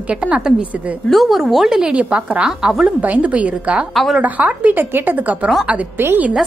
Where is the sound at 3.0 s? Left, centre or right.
Right.